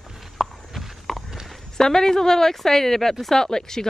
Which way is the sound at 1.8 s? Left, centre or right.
Centre.